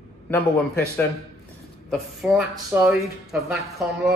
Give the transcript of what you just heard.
Number one piston, the flat side of that conrod.